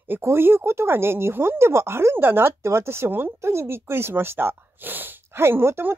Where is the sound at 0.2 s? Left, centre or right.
Right.